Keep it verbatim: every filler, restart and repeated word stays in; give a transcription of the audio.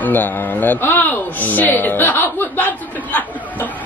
Nah, that. Oh, shit. No. I was about to be like,